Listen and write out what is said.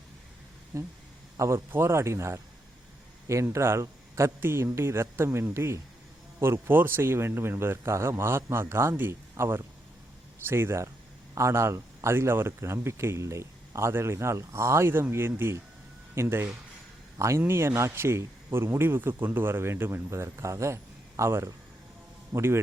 அவர் போராடினார் என்றால் கத்தியின்றி இரத்தமின்றி ஒரு போர் செய்ய வேண்டும் என்பதற்காக மகாத்மா காந்தி அவர் செய்தார். ஆனால் அதில் அவருக்கு நம்பிக்கை இல்லை. ஆதலினால் ஆயுதம் ஏந்தி இந்த அந்நிய நாட்சியை ஒரு முடிவுக்கு கொண்டு வர வேண்டும் என்பதற்காக அவர் முடிவு.